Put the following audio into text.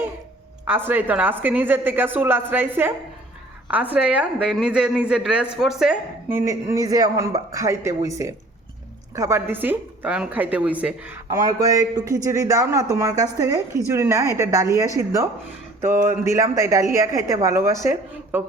আশ্রয়তো না, আজকে নিজের থেকে চুল আশ্রাইছে, আশ্রাইয়া নিজে নিজে ড্রেস পরছে, নিজে এখন খাইতে বইছে। খাবার দিছি, তখন খাইতে বইছে। আমার কয়ে একটু খিচুড়ি দাও না তোমার কাছ থেকে। খিচুড়ি না, এটা ডালিয়া সিদ্ধ তো দিলাম, তাই ডালিয়া খাইতে ভালোবাসে। তো।